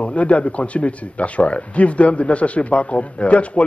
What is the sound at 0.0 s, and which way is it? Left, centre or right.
A man's voice, left.